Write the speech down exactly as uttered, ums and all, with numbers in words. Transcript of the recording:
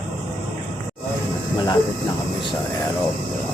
Malapit na kami sa aeroplano.